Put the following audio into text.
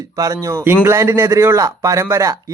പറഞ്ഞു. ഇംഗ്ലണ്ടിനെതിരെയുള്ള പരമ്പര.